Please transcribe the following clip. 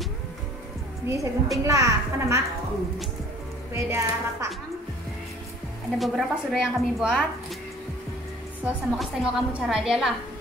Ini saya gunting lah, kan, Mak? Supaya dia rata. Ada beberapa sudah yang kami buat. So, saya mau kasih tengok kamu cara dia lah.